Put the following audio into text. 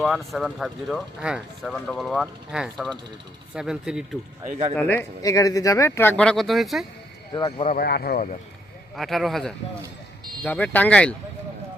1750 711 732। 732। এই গাড়ি। তাহলে এই গাড়িতে যাবে। ট্রাক ভাড়া কত হয়েছে? ট্রাক ভাড়া ভাই 18,000। 18,000। যাবে টাঙ্গাইল।